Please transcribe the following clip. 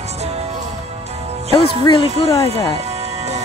That was really good, Isaac.